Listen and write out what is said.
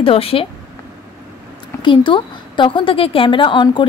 10-এ, কিন্তু তখন থেকে ক্যামেরা অন করে।